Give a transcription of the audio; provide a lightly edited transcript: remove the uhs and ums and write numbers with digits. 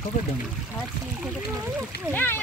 ખબર. માછલી છે.